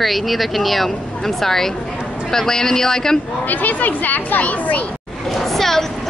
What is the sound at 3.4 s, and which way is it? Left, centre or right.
A child's voice, left.